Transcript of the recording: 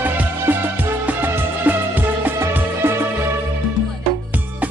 (no speech)